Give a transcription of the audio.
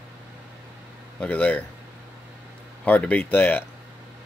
Look at there. Hard to beat that.